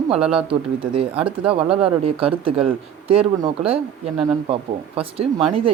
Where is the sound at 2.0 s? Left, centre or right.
Centre.